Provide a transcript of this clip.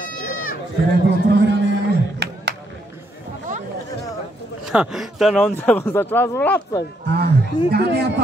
Které bylo prohrané. Ten on se začal zvracet. A dámy a